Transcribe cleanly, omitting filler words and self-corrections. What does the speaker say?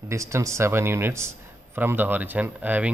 Distance 7 units from the origin, having